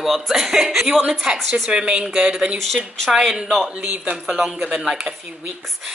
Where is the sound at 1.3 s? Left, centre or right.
Right.